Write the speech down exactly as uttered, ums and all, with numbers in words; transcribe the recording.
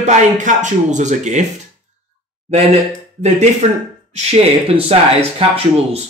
Buying capsules as a gift, then they're different shape and size capsules.